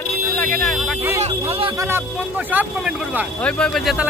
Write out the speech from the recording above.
কিছু লাগে না, বাকি ভালো খারাপ মন্দ সব কমেন্ট করবা। ওই, ওই, ওই, যেটা।